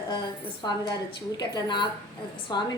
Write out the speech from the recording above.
స్వామిగారు వచ్చి ఊరికి అట్లా నా స్వామి.